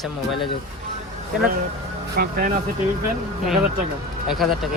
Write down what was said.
মোবাইলে যোগ। ফ্যান আছে, টেবিল ফ্যান 1000 টাকা। 1000 টাকা।